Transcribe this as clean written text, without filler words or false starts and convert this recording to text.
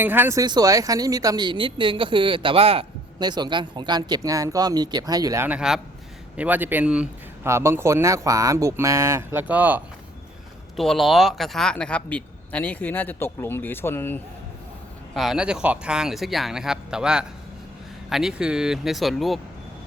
หนึ่งคันสวยๆคันนี้มีตำหนินิดนึงก็คือ แต่ว่าในส่วนของการเก็บงานก็มีเก็บให้อยู่แล้วนะครับ ไม่ว่าจะเป็นบางคนหน้าขวาบุบมา แล้วก็ ตัวล้อกระทะนะครับ บิด อันนี้คือน่าจะตกหลุมหรือชน น่าจะขอบทางหรือสักอย่างนะครับ แต่ว่า อันนี้คือในส่วนรูป